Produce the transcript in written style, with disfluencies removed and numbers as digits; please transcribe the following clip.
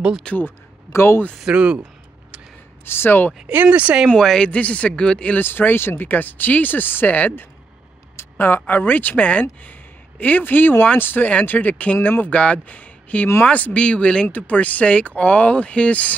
To go through. So in the same way, this is a good illustration because Jesus said, a rich man, if he wants to enter the kingdom of God, he must be willing to forsake all his